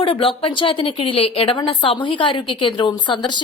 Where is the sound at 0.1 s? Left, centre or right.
Left.